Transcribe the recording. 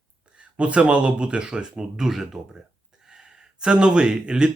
Ну, це мало бути щось, ну, дуже добре. Це новий.